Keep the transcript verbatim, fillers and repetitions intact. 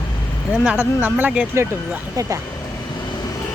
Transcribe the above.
ഇത് നടന്ന് നമ്മളെ ഗേറ്റിലോട്ട് പോവാ കേട്ടാ.